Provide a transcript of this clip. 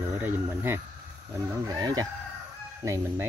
Lựa ra giùm mình ha. Mình bán rẻ cho. Này mình bán.